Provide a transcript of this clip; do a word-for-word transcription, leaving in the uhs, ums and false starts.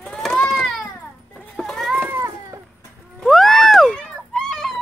Woo!